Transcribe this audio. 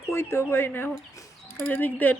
কইতেও পারি না এখন। আর এদিক দিয়ে।